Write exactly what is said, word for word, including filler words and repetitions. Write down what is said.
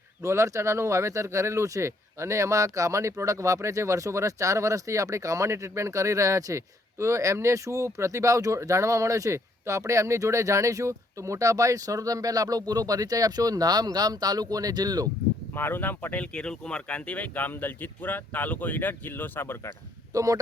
Dollar ચણાનું વાવેતર કરેલું છે અને એમાં કામાની પ્રોડક્ટ વાપરે છે. વર્ષો વર્ષ, ચાર વર્ષથી આપણી કામાની ટ્રીટમેન્ટ કરી રહ્યા છે, તો એમને શું પ્રતિભાવ જો- જાણવા મળે છે, તો આપણે એમની જોડે જાણીશું. તો મોટાભાઈ, સર્વપ્રથમ પહેલાં આપણો પૂરો પરિચય આપશો, નામ, ગામ, તાલુકો અને જિલ્લો. મારું નામ પટેલ કેરુલ કુમાર કાંતિભાઈ, ગામ દલજીતપુરા, તાલુકો ઈડર, જિલ્લો સાબરકાંઠા. તો મોટા